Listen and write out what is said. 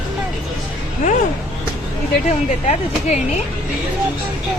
इथे ठेवून देता तुझी खेळणी.